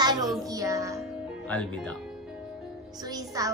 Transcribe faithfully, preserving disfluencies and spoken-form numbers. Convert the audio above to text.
हो गया। अलविदा। सुई।